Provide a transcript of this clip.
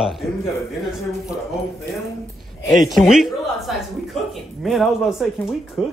Then we got a dinner table for the whole family. Hey, can we grill outside? So we cooking. Man, I was about to say, can we cook?